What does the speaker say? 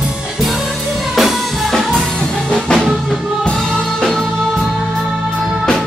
Sa Diyos ilalaan ang puso ko.